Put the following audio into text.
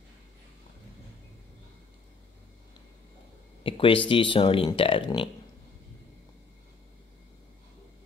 E questi sono gli interni.